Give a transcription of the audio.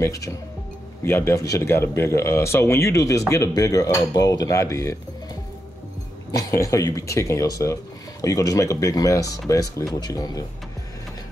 Mixture. Y'all definitely should have got a bigger, so when you do this, get a bigger bowl than I did. You be kicking yourself. Or you gonna just make a big mess, basically, is what you're gonna do.